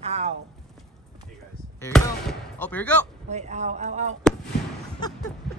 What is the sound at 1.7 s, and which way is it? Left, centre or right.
Speech, centre.